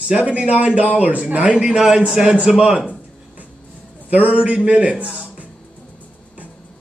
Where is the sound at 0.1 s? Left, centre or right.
Right.